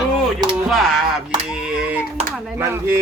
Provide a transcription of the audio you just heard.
รู้อยู่ว่าพี่ มันพี่